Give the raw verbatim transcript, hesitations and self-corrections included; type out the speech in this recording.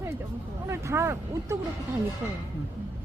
오늘 다 옷도 그렇고 다 예뻐요.